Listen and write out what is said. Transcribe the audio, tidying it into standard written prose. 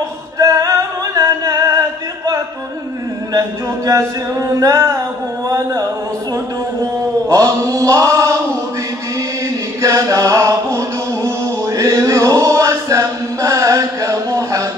المختار لنا ثقة، نهجك سرناه ونرصده. الله بدينك نعبده، إذ هو سماك محمدا.